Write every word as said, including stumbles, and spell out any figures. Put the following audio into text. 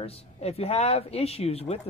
If you have issues with the